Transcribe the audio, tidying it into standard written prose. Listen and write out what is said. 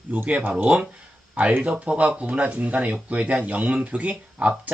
요게 바로 알더퍼가 구분한 인간의 욕구에 대한 영문 표기 앞자.